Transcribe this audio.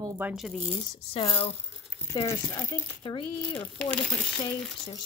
Whole bunch of these. So there's, I think, 3 or 4 different shapes. There's